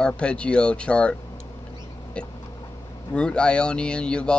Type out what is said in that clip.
Arpeggio chart. Root Ionian, you've